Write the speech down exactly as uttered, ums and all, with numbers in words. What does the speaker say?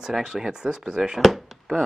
It actually hits this position, boom.